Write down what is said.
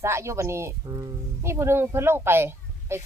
สระอยู่บัดนี้ อืม มีผู้หนึงเพิ่นลงไป